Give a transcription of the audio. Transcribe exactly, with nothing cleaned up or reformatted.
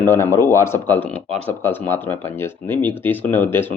రెండో number WhatsApp call WhatsApp calls మాత్రమే పనిచేస్తుంది. మీకు తీసుకునే ఉద్దేశం.